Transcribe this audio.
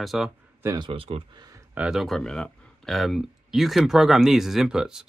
I think that's what it's called. Don't quote me on that. You can program these as inputs.